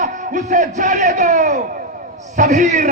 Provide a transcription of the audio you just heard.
उसे जाने दो। सभी।